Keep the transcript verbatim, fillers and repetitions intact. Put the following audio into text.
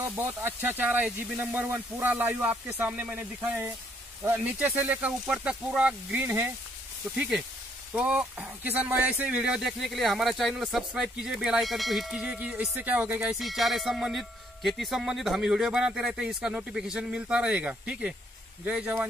बहुत अच्छा चारा है, GB number one, पूरा लाइव आपके सामने मैंने दिखाया है, नीचे से लेकर ऊपर तक पूरा ग्रीन है। तो ठीक है, तो किसान भाई ऐसे वीडियो देखने के लिए हमारा चैनल सब्सक्राइब कीजिए, बेल आइकन को हिट कीजिए कि इससे क्या होगा कि ऐसी चारे संबंधित, खेती संबंधित हम वीडियो बनाते रहते हैं, इसका नोटिफिकेशन मिलता रहेगा। ठीक है, जय जवान।